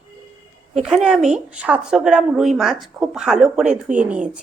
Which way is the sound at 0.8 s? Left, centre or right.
Centre.